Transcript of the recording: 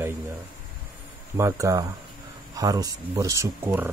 Maka harus bersyukur.